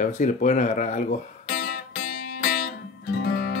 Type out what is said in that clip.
A ver si le pueden agarrar algo.